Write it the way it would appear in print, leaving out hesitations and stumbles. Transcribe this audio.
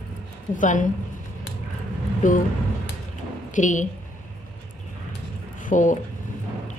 1 2 3 4।